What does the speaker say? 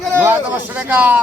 9500 টাকা।